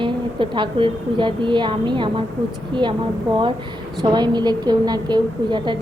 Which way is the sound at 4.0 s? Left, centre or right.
Centre.